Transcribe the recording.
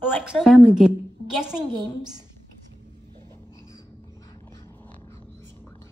Alexa, Family game. Guessing games.